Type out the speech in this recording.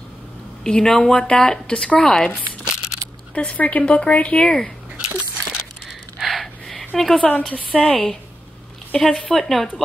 You know what that describes? This freaking book right here. And it goes on to say, it has footnotes of